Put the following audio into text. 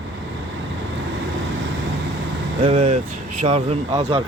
Evet, şarjım az.